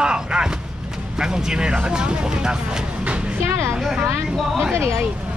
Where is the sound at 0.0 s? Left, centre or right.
Right.